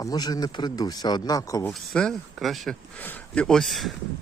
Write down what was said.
А може, і не пройдуся, однаково все краще. І ось.